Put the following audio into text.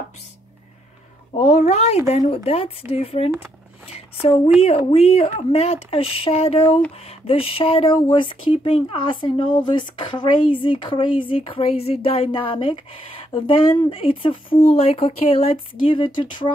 All right, then that's different. So we met a shadow. The shadow was keeping us in all this crazy, crazy, crazy dynamic. Then it's a fool, like, okay, let's give it a try.